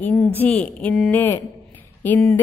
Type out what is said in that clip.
இஞ்சி இன்னு, இந்து.